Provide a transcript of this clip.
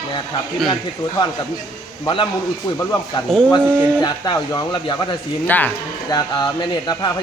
นะครับทีมงานเพชรโสธรกับหมอลำมูลอุยปุยมาร่วมกัน โอ้ ว่าสิเป็นจากเต้ายองระเบียบวัฒนศิลป์ จ้า จากแม่เนตรนภาพ.